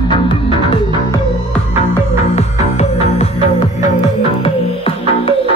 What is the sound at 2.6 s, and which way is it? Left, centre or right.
Music, left.